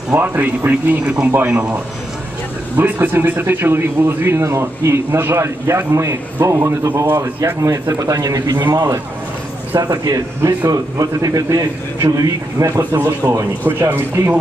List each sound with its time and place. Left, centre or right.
0.1 s speech: right
2.8 s a man's voice: right
9.8 s a man's voice: right
13.7 s speech: right